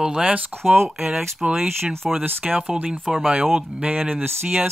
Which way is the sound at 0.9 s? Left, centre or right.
Centre.